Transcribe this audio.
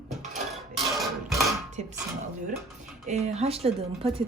Ve şöyle tepsime alıyorum. Haşladığım patates.